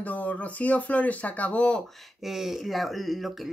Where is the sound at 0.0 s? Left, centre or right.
Left.